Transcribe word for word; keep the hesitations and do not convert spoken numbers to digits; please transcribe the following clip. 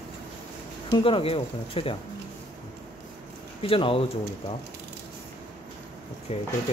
흥건하게 해요. 그냥 최대한. 삐져나와도 좋으니까. 오케이. 그렇게.